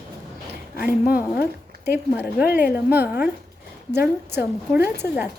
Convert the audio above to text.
आणि मग ते मरगळलेलं मन जणू चमकूनच जातं.